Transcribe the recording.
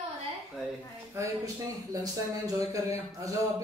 हाय। हाय, कुछ नहीं, lunch time में एंजॉय कर रहे हैं, आ जाओ आप।